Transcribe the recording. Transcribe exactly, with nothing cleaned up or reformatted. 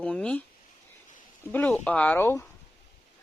Blue Arrow.